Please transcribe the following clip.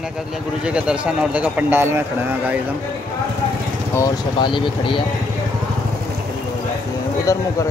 कर लिया गुरु जी के दर्शन और देखो पंडाल में खड़े हैं गाइस हम, और शेफाली भी खड़ी है उधर मुँह कर।